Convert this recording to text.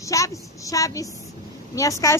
Chaves, Chaves. Minhas caras.